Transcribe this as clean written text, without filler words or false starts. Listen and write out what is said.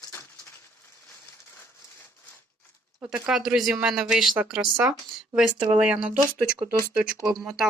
Отака, друзі, в мене вийшла краса. Виставила я на досточку, досточку обмотала.